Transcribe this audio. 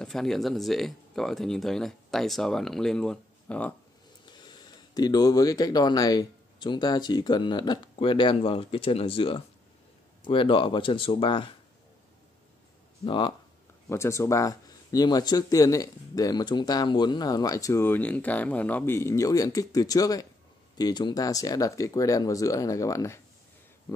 Phát hiện rất là dễ, các bạn có thể nhìn thấy này, tay sờ vào nó cũng lên luôn. Đó. Thì đối với cái cách đo này, chúng ta chỉ cần đặt que đen vào cái chân ở giữa, que đỏ vào chân số 3. Đó, vào chân số 3. Nhưng mà trước tiên ấy, để mà chúng ta muốn loại trừ những cái mà nó bị nhiễu điện kích từ trước ấy, thì chúng ta sẽ đặt cái que đen vào giữa này này các bạn này.